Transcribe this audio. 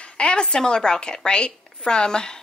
I have a similar brow kit, right? From